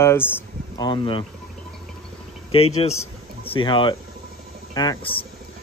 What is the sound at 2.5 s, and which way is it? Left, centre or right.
Speech, left.